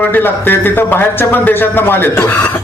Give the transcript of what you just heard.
Quality लागते, तिथं बाहेरच्या पण देशातनं माल येतो.